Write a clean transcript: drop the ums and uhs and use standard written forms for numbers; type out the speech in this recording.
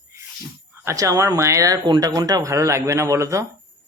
আচ্ছা, আমার মায়ের আর কোনটা কোনটা ভালো লাগবে না বলো তো?